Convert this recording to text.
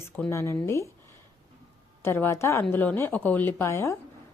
వేసుకున్నానండి. తర్వాత అందులోనే ఒక ఉల్లిపాయ.